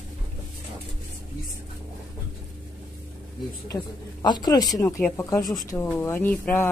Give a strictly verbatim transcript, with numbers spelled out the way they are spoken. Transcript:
Так, открой, сынок, я покажу, что они про.